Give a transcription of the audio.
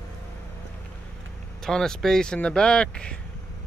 Ton of space in the back.